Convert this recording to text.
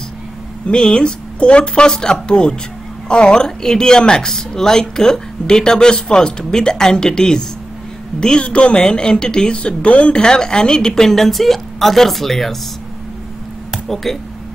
Means code first approach, or ADMX, like database first with entities. These domain entities don't have any dependency others layers. Okay.